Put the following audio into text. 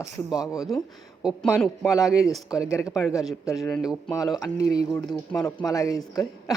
అసలు బాగోదు. ఉప్మాను ఉప్మాలాగే చేసుకోవాలి. గరికపాటి గారు చెప్తారు చూడండి, ఉప్మాలో అన్నీ వేయకూడదు, ఉప్మాను ఉప్మాలాగే చేసుకోవాలి.